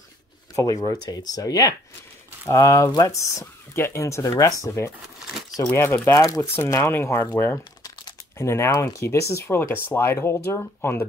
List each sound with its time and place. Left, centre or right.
0.7 s speech: left
9.6 s speech: left